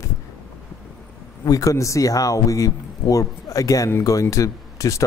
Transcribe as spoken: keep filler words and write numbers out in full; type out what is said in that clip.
We couldn't see how we were again going to, to start.